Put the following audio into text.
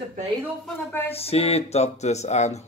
De Bijenhof van naar buiten. Zie dat dus aan.